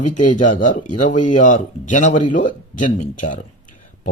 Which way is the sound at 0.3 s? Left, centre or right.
Left.